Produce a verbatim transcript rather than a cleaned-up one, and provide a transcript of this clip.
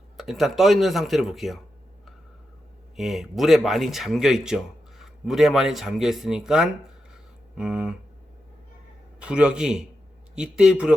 일단 떠 있는 상태를 볼게요. 예, 물에 많이 잠겨 있죠. 물에 많이 잠겨 있으니까 음, 부력이 이때의 부력.